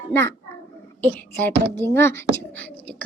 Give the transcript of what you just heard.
Nak. Saya pernah dengar.